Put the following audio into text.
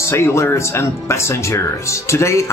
Sailors and passengers. Today